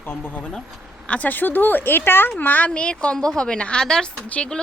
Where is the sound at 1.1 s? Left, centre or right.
Left.